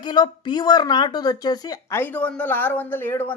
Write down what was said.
Kilo pure నాటుది వచ్చేసి 500, 600, 700.